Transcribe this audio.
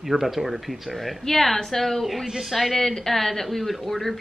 You're about to order pizza, right? Yeah, so we decided that we would order